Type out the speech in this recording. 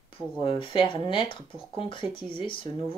pour faire naître, pour concrétiser ce nouveau